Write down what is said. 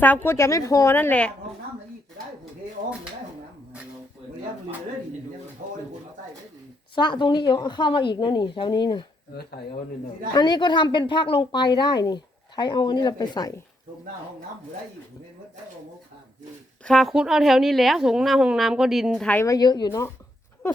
สาวก็จะไม่พอนั่นแหละ ห้องน้ำละอีกก็ได้ผู้เทอ้อมก็ได้ห้องน้ำบ่ยังเหลือเลยนี่ยังพอได้คนมาใส่ได้นี่ สระตรงนี้เอาเข้ามาอีกนะนี่แถวนี้เนี่ย เออใส่เอาหนึ่งหน่อย อันนี้ก็ทำเป็นพักลงไปได้นี่ไทยเอาอันนี้เราไปใส่ ชมหน้าห้องน้ำบ่ได้อีกผู้แม่นหมดได้บ่งบข้ามที่ ขาคุดเอาแถวนี้แล้วสูงหน้าห้องน้ำก็ดินไถไว้เยอะอยู่เนาะ